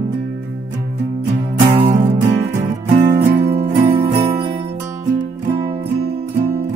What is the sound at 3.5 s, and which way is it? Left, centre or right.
Music, right.